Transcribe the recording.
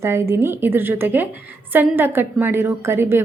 ಇದ್ದೀನಿ. ಇದ್ರ ಜೊತೆಗೆ ಸಣ್ಣದಾಗಿ ಕಟ್ ಮಾಡಿರೋ ಕರಿಬೇವು.